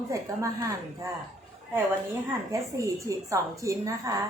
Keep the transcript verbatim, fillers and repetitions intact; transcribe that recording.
เสร็จก็มาหั่นค่ะ แต่วันนี้หั่นแค่สี่ชิ้นสองชิ้นนะคะ